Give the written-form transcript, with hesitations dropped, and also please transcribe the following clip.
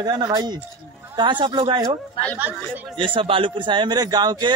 ना भाई, कहाँ से आप लोग आए हो? ये सब बालूपुर से आए, मेरे गांव के।